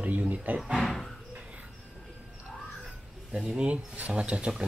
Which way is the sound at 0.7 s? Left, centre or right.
Centre.